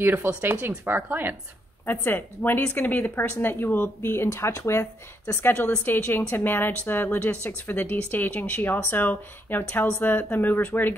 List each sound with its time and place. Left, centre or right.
0.0 s speech: right
1.9 s a woman's voice: left